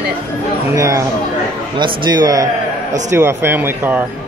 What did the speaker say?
No. Let's do a family car.